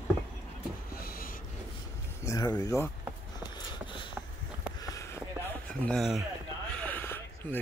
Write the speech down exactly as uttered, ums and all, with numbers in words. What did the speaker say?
There we go. Now.